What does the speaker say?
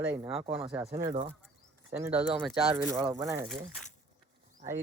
લઈને નાખવાનો છે આ સનેડો. સનેડો જો અમે ચાર વ્હીલ વાળો બનાવ્યો છે. આવી.